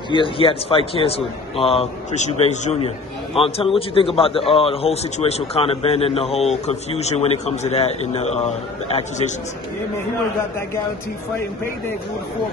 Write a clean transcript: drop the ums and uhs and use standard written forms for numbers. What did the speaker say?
He had his fight canceled, Chris Eubanks Jr. Tell me what you think about the whole situation with Conor Benn and the whole confusion when it comes to that and the accusations. Yeah, man, he would have got that guaranteed fight and payday if he would have fought.